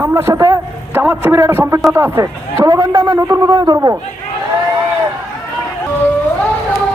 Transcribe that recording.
হামলার সাথে জামাত শিবিরের একটা সম্পৃক্ততা আছে। স্লোগানটা আমরা নতুন ভাবে ধরবো।